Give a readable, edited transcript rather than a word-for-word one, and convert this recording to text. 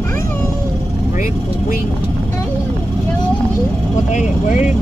Where are you going? Where are you